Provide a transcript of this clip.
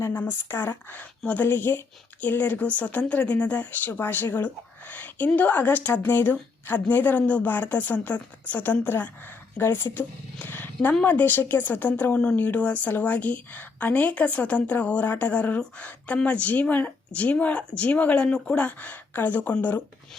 ನಮಸ್ಕಾರ. ಮೊದಲಿಗೆ ಎಲ್ಲರಿಗೂ ಸ್ವತಂತ್ರ ದಿನದ ಶುಭಾಶಯಗಳು. ಇಂದು ಆಗಸ್ಟ್ 15ರಂದು ಭಾರತ ಸ್ವತಂತ್ರ ಗಳಿಸಿತು. ನಮ್ಮ ದೇಶಕ್ಕೆ ಸ್ವತಂತ್ರವನ್ನು ನೀಡುವ ಸಲುವಾಗಿ ಅನೇಕ ಸ್ವತಂತ್ರ ಹೋರಾಟಗಾರರು ತಮ್ಮ ಜೀವಗಳನ್ನು ಕೂಡ ಕಳೆದುಕೊಂಡರು.